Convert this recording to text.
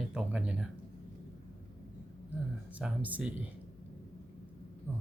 ตรงกันอยู่นะ 3 4